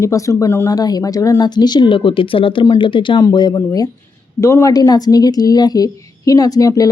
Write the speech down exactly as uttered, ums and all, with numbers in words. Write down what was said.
पासून बनवणार आहे. माझ्याकडे नाचणी शिल्लक होती, चला तर म्हटलं त्याच्या आंबोळ्या बनवूया. दोन वाटी नाचणी घेतलेली आहे. ही नाचणी आपल्याला.